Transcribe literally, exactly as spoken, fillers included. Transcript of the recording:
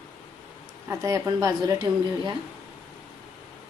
आता हे आपण बाजूला ठेवून घेऊया.